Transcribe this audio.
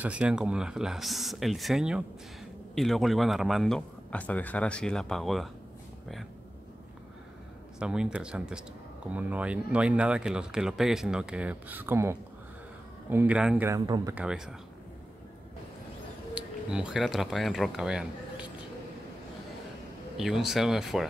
Hacían como el diseño y luego lo iban armando hasta dejar así la pagoda. Vean. Está muy interesante esto. Como no hay nada que lo pegue, sino que pues, es como un gran, gran rompecabezas. Mujer atrapada en roca, vean. Y un seno de fuera.